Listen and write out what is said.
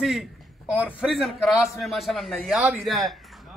और फ्रीजन क्रॉस में माशाल्लाह नायाब हीरा है।